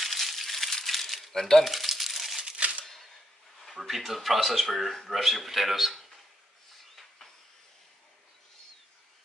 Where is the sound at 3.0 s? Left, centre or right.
Centre.